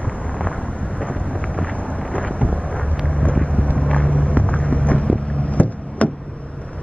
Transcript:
(no speech)